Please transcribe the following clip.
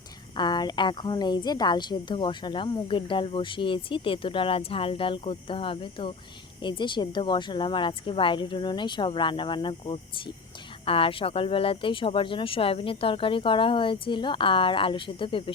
আর এখন এই যে ডাল সেদ্ধ বসালাম, মুগের ডাল বসিয়েছি, তেতো ডাল আর ঝাল ডাল করতে হবে, তো এই যে সেদ্ধ বসালাম। আর আজকে বাইরের উনুনেই সব রান্নাবান্না করছি। আর সকালবেলাতেই সবার জন্য সয়াবিনের তরকারি করা হয়েছিল আর আলু সেদ্ধ পেঁপে।